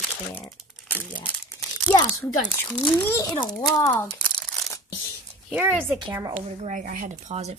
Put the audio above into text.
Can't do that. Yes, we got a tree and a log. Here is the camera over to Greg. I had to pause it.